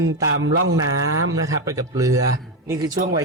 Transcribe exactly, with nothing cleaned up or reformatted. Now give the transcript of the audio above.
ตามร่องน้ำนะครับ ไปกับเรือ นี่คือช่วงวัย